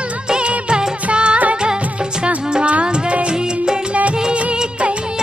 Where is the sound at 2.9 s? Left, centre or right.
Right.